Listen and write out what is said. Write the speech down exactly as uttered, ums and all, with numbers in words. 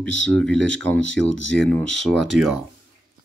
Pisü Village Council zenu swatio.